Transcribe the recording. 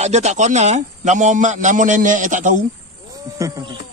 Dia tak kenal. Nama mak, nama nenek tak tahu.